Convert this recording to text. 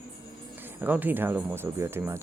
အကောင့်ထိထားလို့မို့ဆိုပြီးတော့ဒီမှာ။